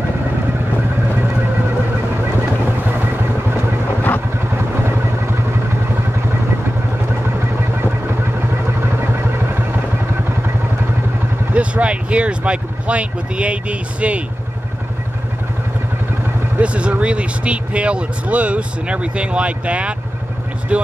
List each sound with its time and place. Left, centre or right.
11.5 s speech: centre
16.5 s speech: centre